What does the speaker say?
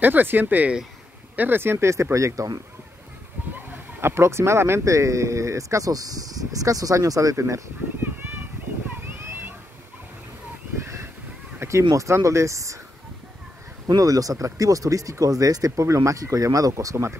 Es reciente este proyecto. Aproximadamente escasos años ha de tener. Aquí mostrándoles uno de los atractivos turísticos de este pueblo mágico llamado Coscomatepec.